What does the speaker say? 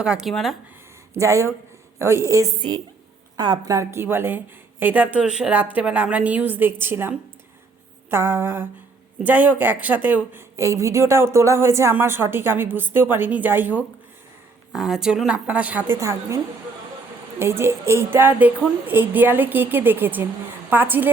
কাকিমারা। যাই হোক, ওই এসছি আপনার কি বলে, এটা তো রাত্রেবেলা আমরা নিউজ দেখছিলাম। তা যাই হোক, একসাথে এই ভিডিওটাও তোলা হয়েছে, আমার সঠিক আমি বুঝতেও পারিনি। যাই হোক, চলুন আপনারা সাথে থাকবেন। এই যে এইটা দেখুন, এই দেয়ালে কে কে দেখেছেন পাঁচিলে।